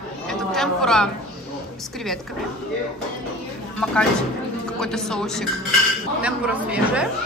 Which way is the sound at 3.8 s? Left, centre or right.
Centre.